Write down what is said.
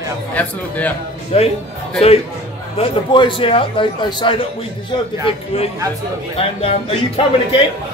Absolutely, yeah. See? The boys here, they say that we deserve the victory. Absolutely. And are you coming again?